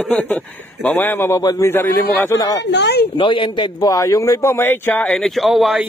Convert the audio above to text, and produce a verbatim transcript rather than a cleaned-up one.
Mamaya mababad mo yung sarili mo kaso naka... Noy! Noy and Ted po ah. Yung Noy po may H ha, N H O Y.